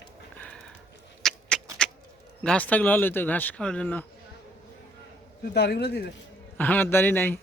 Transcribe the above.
ঘাস থাকলে ভালো হতো ঘাস খাওয়ার জন্য। তুই দাড়িগুলো দিয়ে দে। আমার দাড়ি নাই।